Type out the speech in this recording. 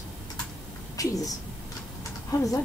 Jesus. How does that